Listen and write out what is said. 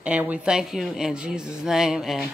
And we thank you in Jesus' name. And